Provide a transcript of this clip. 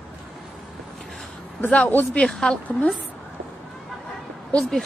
Biza o'zbek xalqimiz, o'zbek.